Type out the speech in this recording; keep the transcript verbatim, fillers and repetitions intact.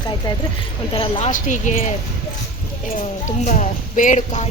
ಕಾಯ್ತಾ ಇದ್ದರೆ ಒಂಥರ ಲಾಸ್ಟಿಗೆ ತುಂಬ ಬೇಡ.